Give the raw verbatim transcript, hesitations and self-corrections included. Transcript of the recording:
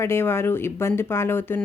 పడేవారు ఇబ్బంది పాలవుతున్నారు.